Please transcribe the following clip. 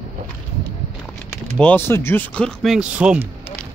Баасы 140 000 сом.